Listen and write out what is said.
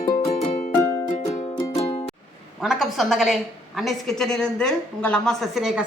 வணக்கம் சொந்தங்களே, அன்னைஸ் கிச்சனிலிருந்து உங்கள் அம்மா சசிரேகா.